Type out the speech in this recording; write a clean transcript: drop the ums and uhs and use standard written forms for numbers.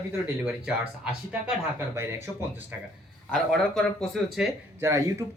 ভিতরে delivery charge 80 টাকা, ঢাকার বাইরে 150 টাকা। আর অর্ডার করার প্রসেস হচ্ছে, যারা ইউটিউব।